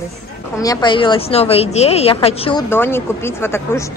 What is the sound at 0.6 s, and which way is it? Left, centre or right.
A woman's voice, centre.